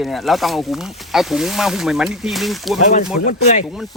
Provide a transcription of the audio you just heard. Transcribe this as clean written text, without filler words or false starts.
เนี่ยเราต้องเอาถุงมาหุ้มให้มันอีกทีนึงกลัว เพราะว่า มันหลุดหมด ถุงมันเปื่อย ถุงมัน